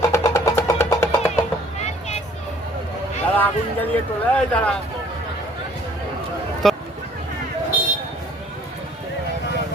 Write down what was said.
যারা আগুন জ্বালিয়ে তোলে, যারা।